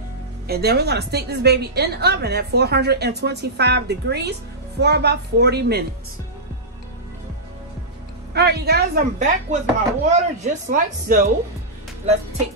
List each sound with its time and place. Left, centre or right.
0.5 s a woman's voice: right
8.3 s a woman's voice: right